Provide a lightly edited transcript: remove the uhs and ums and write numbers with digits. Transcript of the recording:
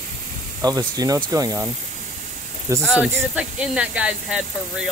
Elvis, do you know what's going on? This is some Oh, dude, it's like in that guy's head for real.